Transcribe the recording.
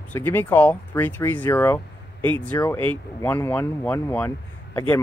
So give me a call, 330-808-1111. Again,